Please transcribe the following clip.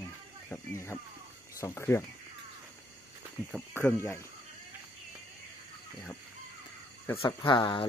ครับนี่ครับ สองเครื่อง นี่ครับเครื่องใหญ่ นี่ครับ เครื่องซักผ้า